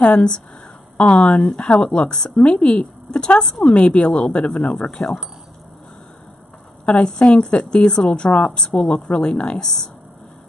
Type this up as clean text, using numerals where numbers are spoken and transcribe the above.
Depends on how it looks. Maybe the tassel may be a little bit of an overkill, but I think that these little drops will look really nice.